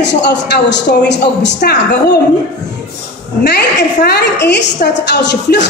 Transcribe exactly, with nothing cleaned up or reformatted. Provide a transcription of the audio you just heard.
Zoals Our Stories ook bestaan. Waarom? Mijn ervaring is dat als je vlucht.